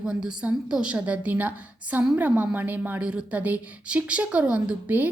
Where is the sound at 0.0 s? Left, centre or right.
Centre.